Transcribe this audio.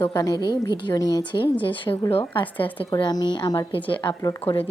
দোকানেরই video নিয়েছি, যে সেগুলো আস্তে আস্তে করে আমি আমার পেজে আপলোড করে।